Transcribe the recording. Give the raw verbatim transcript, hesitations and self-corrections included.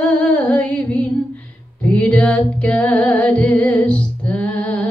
Päivin pidät kädestä.